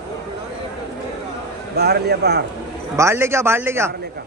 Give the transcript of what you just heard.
बाहर लिया, बाहर बाहर ले क्या, बाहर ले क्या?